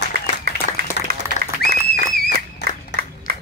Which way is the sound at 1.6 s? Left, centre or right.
Left.